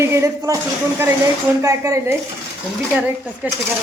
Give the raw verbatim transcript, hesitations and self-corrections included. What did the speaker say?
गेले प्लास्टर कोण करायलंय, कोण काय करायलंय, पण बिचारे एकटाच कष्ट करायला.